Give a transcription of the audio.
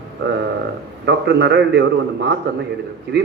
Doctor Narahalli ಅವರು ಒಂದು ಮಾತನ್ನು ಹೇಳಿದರು, ಕಿವಿ.